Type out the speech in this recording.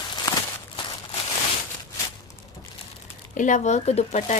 ఇలా వర్క్ దుప్పట్టా.